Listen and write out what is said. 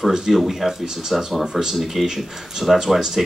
First deal, we have to be successful in our first syndication. So that's why it's taken.